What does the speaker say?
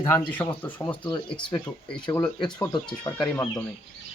ধান যে সমস্ত সেগুলো এক্সপোর্ট হচ্ছে সরকারি মাধ্যমে।